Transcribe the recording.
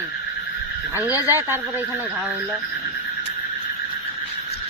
ভাঙে যায়, তারপরে এখানে ঘা হইলো।